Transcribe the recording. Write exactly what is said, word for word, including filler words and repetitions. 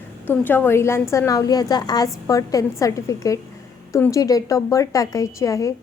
तुमच्या वडिलांचं नाव लिहायचं as per tenth certificate. तुमची date of birth टाकायची आहे.